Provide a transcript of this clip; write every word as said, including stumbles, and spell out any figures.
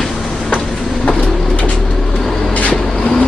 (no speech)